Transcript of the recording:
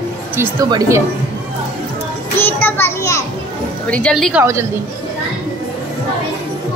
चीज़ तो बड़ी है, चीज तो बड़ी है। तो बड़ी जल्दी खाओ जल्दी।